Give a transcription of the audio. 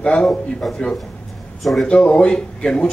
Y patriota. Sobre todo hoy que en muchos